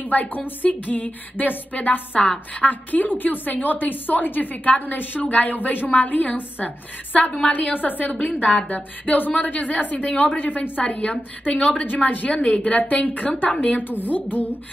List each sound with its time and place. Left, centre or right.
0.0 s a woman's voice: left
11.8 s a woman's voice: left
12.3 s a woman's voice: left
13.8 s a woman's voice: left